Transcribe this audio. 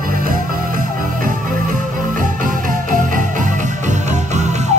(no speech)